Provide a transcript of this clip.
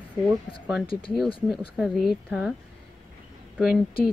4 quantity है, उसमें उसका रेट था 20।